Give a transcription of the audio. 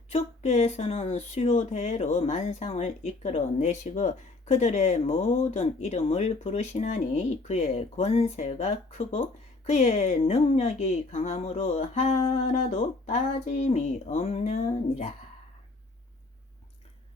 주께서는 수요대로 만상을 이끌어 내시고 그들의 모든 이름을 부르시나니 그의 권세가 크고 그의 능력이 강함으로 하나도 빠짐이 없느니라.